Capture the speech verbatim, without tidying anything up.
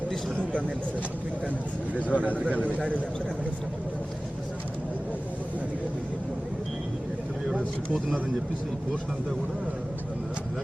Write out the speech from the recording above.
These two tunnels, sir, twin tunnels. That is sir, another sir. యాక్చువల్గా ఇక్కడ slip అవుతున్నదని చెప్పేసి ఈ పోర్షన్ అంతా కూడా.